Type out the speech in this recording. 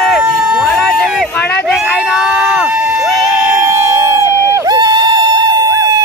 कोणाचे बी कोणाचे काय ना.